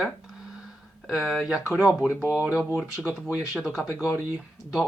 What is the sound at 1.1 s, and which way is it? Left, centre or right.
Speech, centre.